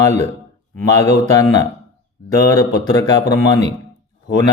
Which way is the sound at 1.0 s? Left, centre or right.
Centre.